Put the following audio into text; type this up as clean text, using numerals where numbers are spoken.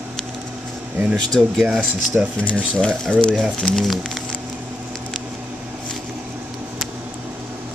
And there's still gas and stuff in here, so I really have to move.